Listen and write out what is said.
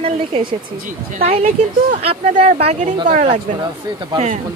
Channel দেখে এসেছি, তাহলে কিন্তু আপনাদের আর বার্গেনিং করা লাগবে না। এটা 1250।